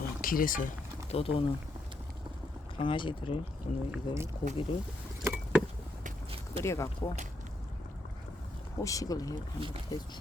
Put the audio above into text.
길에서 떠도는 강아지들을 오늘 이걸 고기를 끓여갖고 호식을 한번 해주.